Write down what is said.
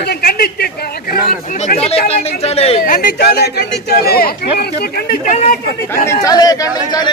ఖండించాలి ఖండించాలి ఖండించాలి ఖండించాలి ఖండించాలి. ఖండించాలి.